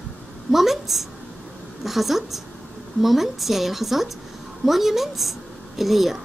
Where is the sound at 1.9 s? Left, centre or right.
Centre.